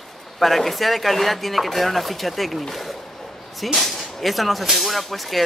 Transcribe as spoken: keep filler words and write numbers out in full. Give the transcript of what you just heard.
Para que sea de calidad tiene que tener una ficha técnica, ¿sí? Esto nos asegura pues que